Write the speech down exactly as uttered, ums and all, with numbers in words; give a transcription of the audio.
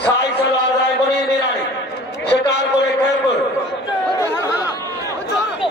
साई सलाह Munir Mirani, Shikarpur Khairpur.